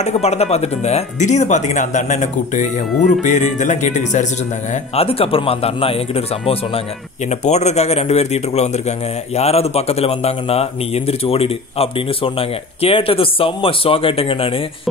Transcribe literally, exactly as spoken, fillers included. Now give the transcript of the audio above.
பாட்டுக்கு படம் தான் பார்த்துட்டு இருந்தேன். திடீர்னு பாத்தீங்கன்னா அந்த அண்ணன் என்ன கூப்பிட்டு என் ஊரு பேரு இதெல்லாம் கேட்டு விசாரிச்சுட்டு இருந்தாங்க. அதுக்கப்புறமா அந்த அண்ணா என்கிட்ட ஒரு சம்பவம் சொன்னாங்க. என்ன போடுறதுக்காக ரெண்டு பேர் தியேட்டருக்குள்ள வந்திருக்காங்க, யாராவது பக்கத்துல வந்தாங்கன்னா நீ எந்திரிச்சு ஓடிடு அப்படின்னு சொன்னாங்க. கேட்டது செம்ம ஷாக் ஆயிட்டேங்க நானு.